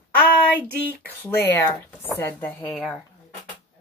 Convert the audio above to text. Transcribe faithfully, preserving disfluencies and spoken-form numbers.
I declare, said the hare.